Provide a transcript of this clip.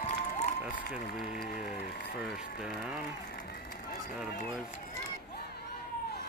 That's going to be a first down. Boys.